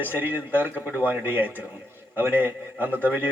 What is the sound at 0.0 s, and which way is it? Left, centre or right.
A man's voice, right.